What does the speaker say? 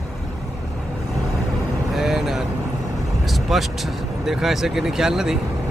એને સ્પષ્ટ દેખાય છે કે નહીં ખ્યાલ નથી.